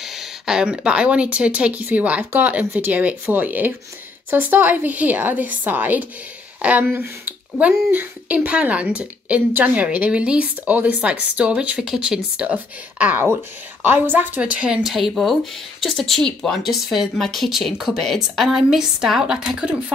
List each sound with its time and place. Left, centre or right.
0.0 s a sound: centre
0.6 s a woman's voice: centre
7.2 s a sound: right
7.9 s a woman's voice: right
11.8 s speech: centre
12.4 s a woman's voice: right
14.4 s speech: right
14.8 s speech: centre
16.6 s speech: centre